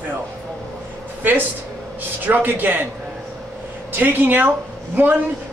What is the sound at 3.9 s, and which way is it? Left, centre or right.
A man's voice, right.